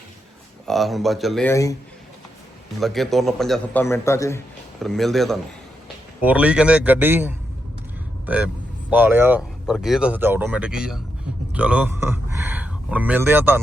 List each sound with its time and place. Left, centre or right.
0.6 s speech: centre
2.8 s speech: centre
8.9 s speech: centre